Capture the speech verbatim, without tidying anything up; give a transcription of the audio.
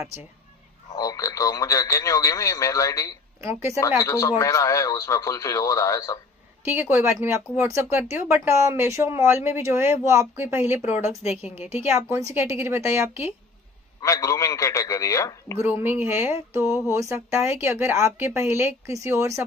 है। ओके, तो मुझे can you give me mail I D? Okay sir, मैं आपको बाकी तो सब मेरा है, उसमें फुलफिल हो रहा है सब। ठीक है, कोई बात नहीं, मैं आपको व्हाट्सअप करती हूँ, बट मीशो मॉल में भी जो है वो आपके पहले प्रोडक्ट्स देखेंगे। ठीक है, आप कौन सी कैटेगरी बताइए आपकी? मैं ग्रूमिंग कैटेगरी है। ग्रूमिंग है, तो हो सकता है कि अगर आपके पहले किसी और।